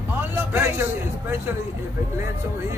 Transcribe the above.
On location. Especially if it lands over here.